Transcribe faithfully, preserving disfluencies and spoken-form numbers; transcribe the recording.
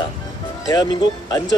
대한민국 안전.